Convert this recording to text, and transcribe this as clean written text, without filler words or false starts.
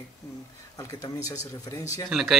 Al que también se hace referencia. En la calle.